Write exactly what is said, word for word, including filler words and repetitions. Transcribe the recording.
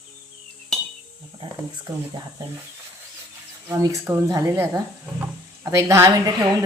पटापट मिक्स करून घेते हाताने. मिक्स करून झालेलं आहे आता. आता एक दहा मिनटं ठेवून.